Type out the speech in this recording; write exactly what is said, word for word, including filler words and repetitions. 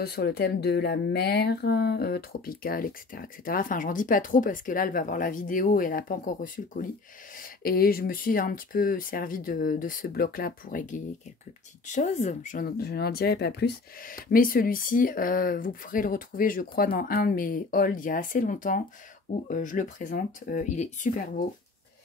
Sur le thème de la mer, euh, tropicale, et cetera, et cetera. Enfin, j'en dis pas trop parce que là, elle va voir la vidéo et elle n'a pas encore reçu le colis. Et je me suis un petit peu servie de, de ce bloc-là pour égayer quelques petites choses. Je, je n'en dirai pas plus. Mais celui-ci, euh, vous pourrez le retrouver, je crois, dans un de mes hauls il y a assez longtemps où euh, je le présente. Euh, il est super beau.